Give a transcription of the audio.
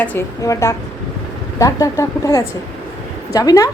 আছে, এবার ডাক ডাক ডাক ডাক, উঠে গেছে। যাবি না?